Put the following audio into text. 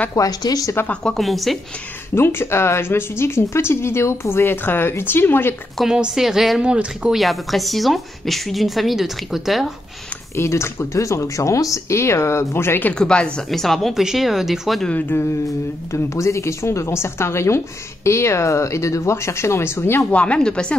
Quoi acheter, je sais pas par quoi commencer. Donc je me suis dit qu'une petite vidéo pouvait être utile. Moi j'ai commencé réellement le tricot il y a à peu près 6 ans, mais je suis d'une famille de tricoteurs et de tricoteuses en l'occurrence, et bon, j'avais quelques bases, mais ça m'a pas empêché des fois de me poser des questions devant certains rayons et de devoir chercher dans mes souvenirs, voire même de passer